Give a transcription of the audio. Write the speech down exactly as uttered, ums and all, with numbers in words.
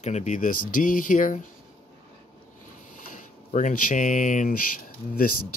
Gonna be this D here. We're gonna change this